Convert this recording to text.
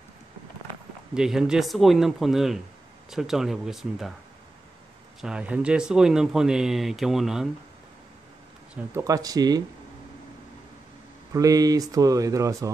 이제 현재 쓰고 있는 폰을 설정을 해 보겠습니다. 자, 현재 쓰고 있는 폰의 경우는 똑같이 플레이스토어에 들어가서.